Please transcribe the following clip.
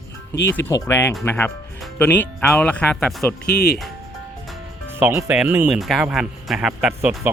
26 แรงนะครับ ตัวนี้เอาราคาตัดสดที่ 219,000นะครับ ตัดสด